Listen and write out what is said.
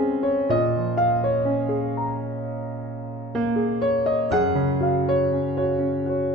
(no speech)